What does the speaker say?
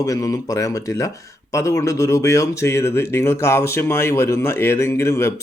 എന്നൊന്നും പറയാൻ പറ്റില്ല. അപ്പം അതുകൊണ്ട് ദുരുപയോഗം ചെയ്യരുത്. നിങ്ങൾക്ക് ആവശ്യമായി വരുന്ന ഏതെങ്കിലും.